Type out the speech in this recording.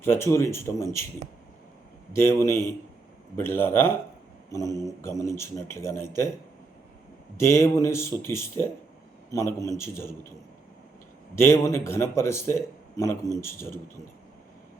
ప్రచురించడం మంచిది. దేవుని బిడ్డలారా, మనము గమనించినట్లుగానైతే దేవుని స్తుతిస్తే మనకు మంచి జరుగుతుంది. దేవుని ఘనపరిస్తే మనకు మంచి జరుగుతుంది.